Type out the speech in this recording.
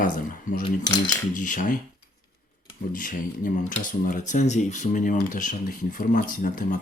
Razem. Może niekoniecznie dzisiaj, bo dzisiaj nie mam czasu na recenzję i w sumie nie mam też żadnych informacji na temat.